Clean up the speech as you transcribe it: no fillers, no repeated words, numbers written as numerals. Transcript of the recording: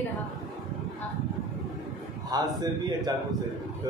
रहा। हाथ से भी या चाकू से भी।